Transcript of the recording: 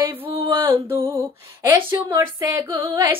Vem voando, Exu morcego, Exu.